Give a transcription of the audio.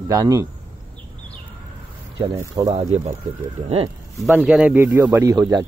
दानी। चलें थोड़ा आगे बढ़ के देते हैं, बंद करें, वीडियो बड़ी हो जाती।